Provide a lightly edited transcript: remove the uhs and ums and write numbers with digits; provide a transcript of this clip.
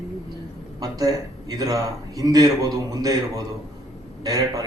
ಮತ್ತು ಇದರ ಹಿಂದೆ ಇರ್ಬೋದು, ಮುಂದೆ ಇರ್ಬೋದು, ಡೈರೆಕ್ಟ್.